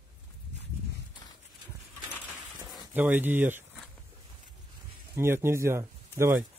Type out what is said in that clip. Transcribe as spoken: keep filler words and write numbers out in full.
Давай, иди ешь. Нет, нельзя. Давай.